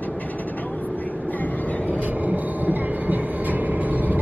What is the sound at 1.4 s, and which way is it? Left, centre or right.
Vehicle, left.